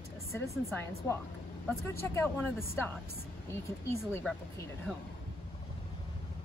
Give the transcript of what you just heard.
A citizen science walk. Let's go check out one of the stops that you can easily replicate at home.